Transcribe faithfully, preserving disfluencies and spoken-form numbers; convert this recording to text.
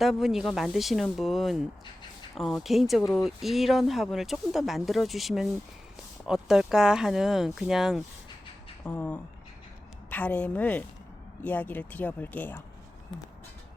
화분 이거 만드시는 분 어, 개인적으로 이런 화분을 조금 더 만들어 주시면 어떨까 하는 그냥 어, 바램을 이야기를 드려 볼게요. 음.